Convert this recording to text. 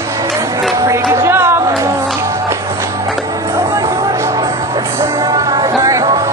Did a pretty good job. Oh my God. Sorry.